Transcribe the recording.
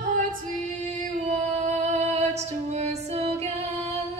Hearts we watched were so gallant.